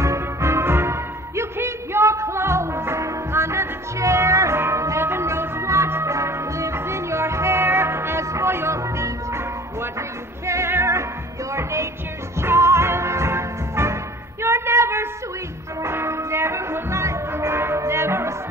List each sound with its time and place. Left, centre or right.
0.0 s music: right
14.4 s a sound: right
15.8 s music: right